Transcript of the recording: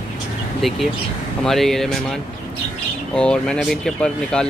देखिए हमारे ये मेहमान, और मैंने अभी इनके पर निकाल।